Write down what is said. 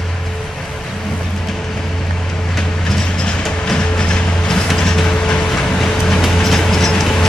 (no speech)